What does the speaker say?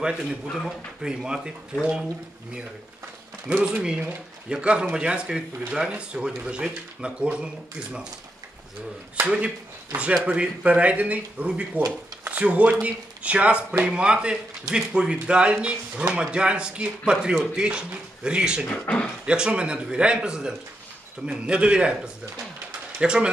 Давайте не будемо приймати полуміри. Ми розуміємо, яка громадянська відповідальність сьогодні лежить на кожному із нас. Сьогодні вже перейдений Рубікон. Сьогодні час приймати відповідальні громадянські патріотичні рішення. Якщо ми не довіряємо президенту, то ми не довіряємо президенту. Якщо ми